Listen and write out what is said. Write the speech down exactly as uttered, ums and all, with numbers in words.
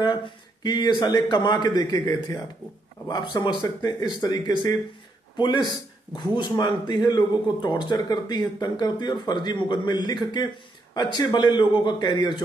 कि ये साले कमा के देके गए थे आपको। अब आप समझ सकते हैं इस तरीके से पुलिस घूस मांगती है, लोगों को टॉर्चर करती है, तंग करती है और फर्जी मुकदमे लिख के अच्छे भले लोगों का कैरियर।